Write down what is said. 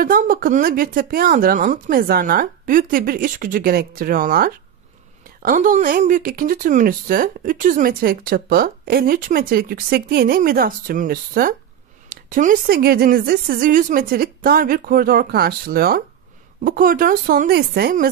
Dışarıdan bakıldığında bir tepeyi andıran anıt mezarlar büyük de bir iş gücü gerektiriyorlar. Anadolu'nun en büyük ikinci tümülüsü 300 metrelik çapı, 53 metrelik yüksekliğiyle Midas Tümülüsü. Tümülüse girdiğinizde sizi 100 metrelik dar bir koridor karşılıyor. Bu koridorun sonunda ise